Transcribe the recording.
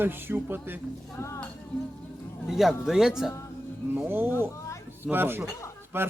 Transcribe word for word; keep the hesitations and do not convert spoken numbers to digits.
Щупати. І як, вдається? Ну, спершу, спершу.